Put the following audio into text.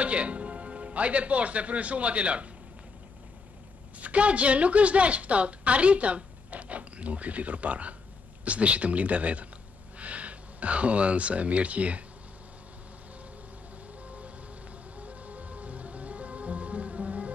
Shoqe, hajde poshtë se fryn shumë atje lart. S'ka gjë, nuk është dhe aq ftohtë. Arritëm. Nuk hypi përpara. S'deshi të më linte vetëm. O, Anë, sa e mirë që je.